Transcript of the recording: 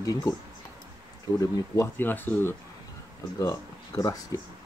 Daging kot. So dia punya kuah ni rasa agak keras sikit.